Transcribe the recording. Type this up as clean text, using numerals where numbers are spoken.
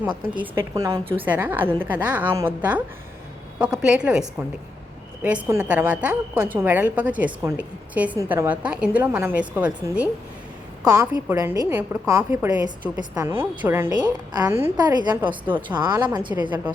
మొత్తం తీసి పెట్టుకున్నాం చూసారా, అది ఉంది కదా, ఆ ముద్ద ఒక ప్లేట్లో వేసుకోండి. వేసుకున్న తర్వాత కొంచెం వెడల్పుగా చేసుకోండి. చేసిన తర్వాత ఇందులో మనం వేసుకోవాల్సింది కాఫీ పొడి అండి. నేను ఇప్పుడు కాఫీ పొడి వేసి చూపిస్తాను చూడండి, అంత రిజల్ట్ వస్తుందో, చాలా మంచి రిజల్ట్.